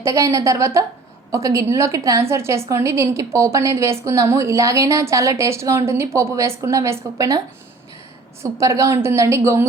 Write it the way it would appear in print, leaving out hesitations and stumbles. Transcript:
మెత్తగా అయిన తర్వాత ఒక గిన్నెలోకి ట్రాన్స్ఫర్ చేసుకోండి. దీనికి పోపు అనేది వేసుకుందాము. ఇలాగైనా చాలా టేస్ట్గా ఉంటుంది. పోపు వేసుకున్నా వేసుకోకపోయినా సూపర్గా ఉంటుందండి. గోంగూర.